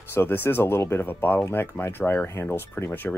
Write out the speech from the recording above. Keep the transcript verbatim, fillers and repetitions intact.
So this is a little bit of a bottleneck. My dryer handles pretty much everything.